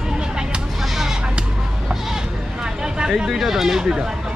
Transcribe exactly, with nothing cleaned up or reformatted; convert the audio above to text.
এই দুইটা দেন, এই দুইটা।